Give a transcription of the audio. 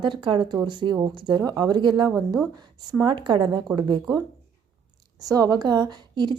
Aadhaar card ತೋರಿಸಿ ಹೋಗ್ತಿದ್ದಾರೋ ಅವರಿಗೆಲ್ಲ ಒಂದು ಸ್ಮಾರ್ಟ್ ಕಾರ್ಡನ್ನು ಕೊಡಬೇಕು. ಸೊ ಅವಾಗ ಈ ರೀತಿ.